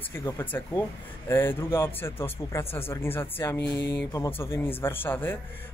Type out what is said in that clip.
PCK. Druga opcja to współpraca z organizacjami pomocowymi z Warszawy.